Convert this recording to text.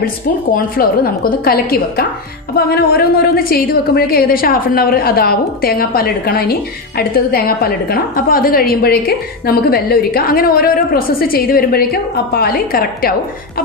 Spoon cornflour നമുക്കൊന്ന് കലക്കി വെക്കാം. അപ്പോൾ അങ്ങനെ ഓരോന്നോരോന്ന് ചെയ്ത് വെക്കുമ്പോഴേക്ക് ഏകദേശം half an hour അതാവും. തേങ്ങാപ്പാൽ എടുക്കണം, ഇനി അടുത്തത് തേങ്ങാപ്പാൽ എടുക്കണം. അപ്പോൾ അത് കഴിയുമ്പോഴേക്ക് നമുക്ക് വെല്ലം ഒരുക്കാം. അങ്ങനെ ഓരോരോ പ്രോസസ്സ് ചെയ്ത് വരുമ്പോഴേക്കും ആ പാല് കറക്റ്റാവും.